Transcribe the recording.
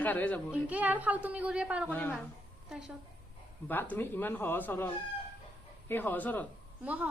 বেকাৰ হৈ যাব। এনেকে আৰু ফাল্টুমি কৰিয়ে পাৰ কৰিম আৰু তাৰপিছত। বা, তুমি ইমান সহজ সৰল, সেই সহজ সৰল। মই।